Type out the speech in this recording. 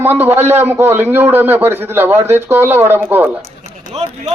మందు వాళ్ళే అమ్ముకోవాలి, ఇంకెవడు అమ్మే పరిస్థితిలో వాడు తెచ్చుకోవాలా, వాడు అమ్ముకోవాలా.